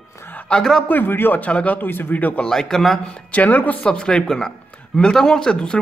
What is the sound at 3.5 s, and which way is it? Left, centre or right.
Speech, left.